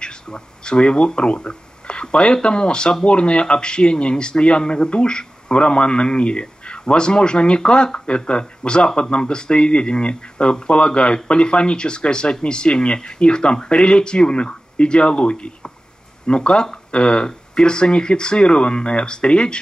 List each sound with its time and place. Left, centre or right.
0.0 s speech: left